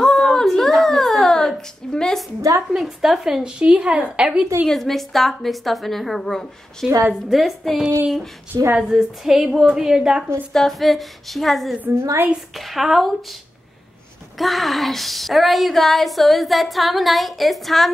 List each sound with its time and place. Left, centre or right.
0.0 s a sound: centre
2.7 s a woman's voice: centre
3.4 s a woman's voice: right
4.6 s speech: centre
8.7 s a woman's voice: centre
10.5 s speech: centre
11.9 s a woman's voice: right
12.5 s speech: centre
14.4 s speech: centre